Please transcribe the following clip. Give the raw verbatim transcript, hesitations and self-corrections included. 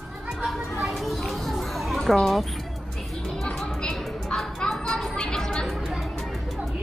กอล์ฟ